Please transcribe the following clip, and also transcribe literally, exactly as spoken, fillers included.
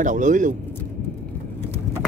Đầu lưới luôn.